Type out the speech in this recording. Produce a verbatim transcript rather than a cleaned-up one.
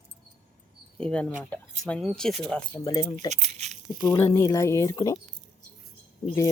ఇవన్నమాట. మంచి సువాసన భలే ఉంటాయి. ఈ పువ్వులన్నీ ఇలా ఏరుకుని.